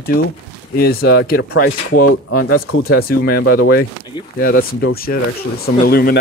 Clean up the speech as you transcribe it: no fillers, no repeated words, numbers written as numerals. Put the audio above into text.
Do is get a price quote on, that's cool tattoo, man, by the way. Thank you. Yeah, that's some dope shit, actually. Some Illuminati.